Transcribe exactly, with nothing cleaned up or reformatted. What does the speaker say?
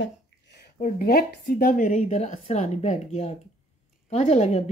और डायरेक्ट सीधा मेरे इधर सराने बैठ गया आके। कहाँ चला गया?